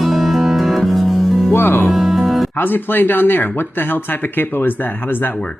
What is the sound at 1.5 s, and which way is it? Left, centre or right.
Music, left.